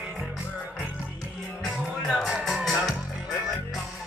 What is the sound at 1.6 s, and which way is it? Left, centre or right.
Music, centre.